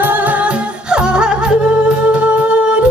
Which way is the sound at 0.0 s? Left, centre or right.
Right.